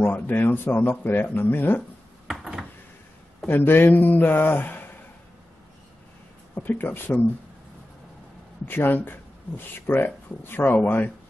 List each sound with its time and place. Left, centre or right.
0.0 s speech: left
2.2 s a sound: centre
3.4 s speech: left
6.5 s speech: left
8.6 s speech: left